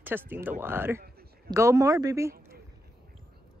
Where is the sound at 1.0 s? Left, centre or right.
Right.